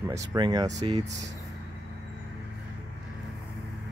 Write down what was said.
My spring seeds.